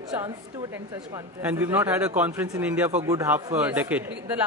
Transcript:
Chance to attend such conferences. And we've not had a conference in India for good half a decade. The